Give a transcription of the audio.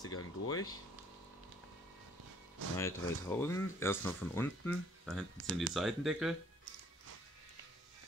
Gang durch. 3000. Erstmal von unten. Da hinten sind die Seitendeckel.